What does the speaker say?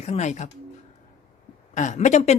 ข้างในครับ ไม่จำเป็น